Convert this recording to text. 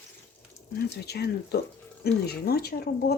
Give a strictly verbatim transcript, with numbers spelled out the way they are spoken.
Ну, звичайно, то не жіноча робота.